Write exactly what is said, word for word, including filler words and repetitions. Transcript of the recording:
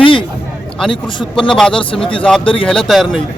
ही आणि कृषी उत्पन्न बाजार समिती जबाबदारी घ्यायला तयार नाही.